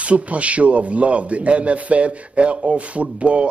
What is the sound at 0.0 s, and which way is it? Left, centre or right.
Speech, right.